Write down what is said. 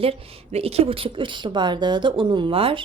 Ve 2,5-3 su bardağı da unum var.